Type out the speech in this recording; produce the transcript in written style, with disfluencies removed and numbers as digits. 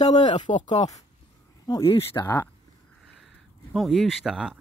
Tell her to fuck off. Don't you start. Don't you start.